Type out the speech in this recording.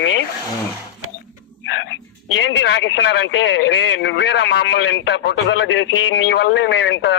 ఏంటి నాకు ఇస్తున్నారంటే, రే నువ్వేరా మమ్మల్ని ఎంత పట్టుదల చేసి నీ వల్లే మేము ఇంత.